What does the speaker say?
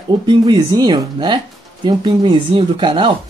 O pinguinzinho, né? Tem um pinguinzinho do canal.